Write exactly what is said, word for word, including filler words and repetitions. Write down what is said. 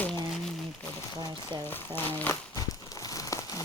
Yan, ito the parcel kay.